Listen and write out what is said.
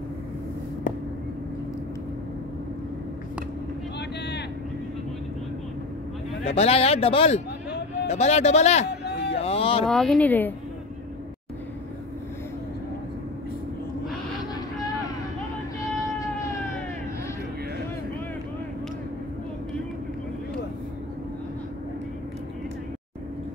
Double है यार, double double है, डबल है यार। भाग ही नहीं रहे।